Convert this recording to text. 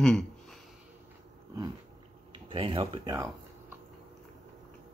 Can't help it, y'all.